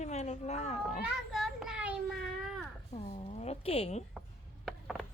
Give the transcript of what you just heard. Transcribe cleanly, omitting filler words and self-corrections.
ช่ไหมรถลากเหรอ ลากรถอะไรมา อ๋อรถเก๋ง